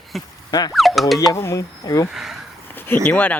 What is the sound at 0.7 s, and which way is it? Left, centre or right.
Speech, centre.